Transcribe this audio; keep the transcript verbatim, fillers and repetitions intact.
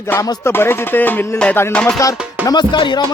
ग्रामस्थ बरेच इथे मिळलेले आहेत आणि नमस्कार, नमस्कार हिरा.